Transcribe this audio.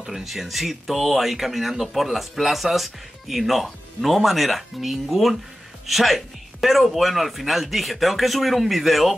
Otro inciencito, ahí caminando por las plazas y no, no manera, ningún shiny. Pero bueno, al final dije, tengo que subir un video.